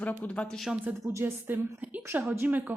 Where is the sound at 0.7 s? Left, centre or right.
Centre.